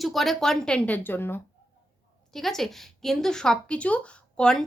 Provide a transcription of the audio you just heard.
করে কন্টেন্টের জন্য, ঠিক আছে? কিন্তু সব কিছু।